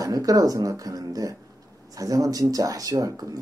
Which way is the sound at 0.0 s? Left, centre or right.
Right.